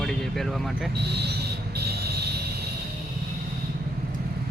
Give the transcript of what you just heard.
પડી જાય પહેરવા માટે.